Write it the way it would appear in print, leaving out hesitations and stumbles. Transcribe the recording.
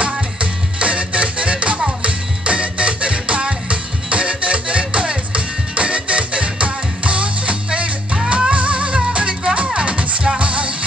Come on. Baby, I already ground the sky.